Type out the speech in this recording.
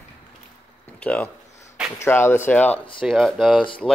So we'll try this out, see how it does.